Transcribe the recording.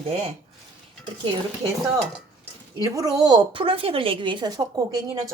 이렇게 해서 일부러 푸른색을 내기 위해서 석고갱이는.